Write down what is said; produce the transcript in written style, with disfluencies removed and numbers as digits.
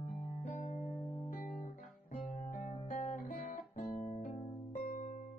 (no speech)